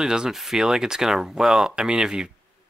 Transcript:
Doesn't feel like it's gonna, well, I mean, if you